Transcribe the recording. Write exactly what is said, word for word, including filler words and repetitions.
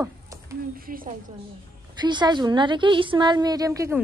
Free size हुन्न रे कि स्मल मिडियम के के।